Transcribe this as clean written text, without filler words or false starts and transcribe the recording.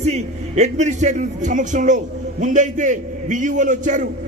Administrator సమక్షంలో ముందైతే విఈఓలు వచ్చారు.